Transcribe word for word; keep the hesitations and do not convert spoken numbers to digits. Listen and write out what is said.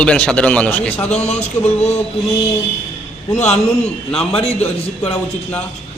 বলবেন সাধারণ মানুষকে? আমি সাধারণ মানুষকে বলবো, কোনো কোনো আননোন নাম্বারই রিসিভ করা উচিত না।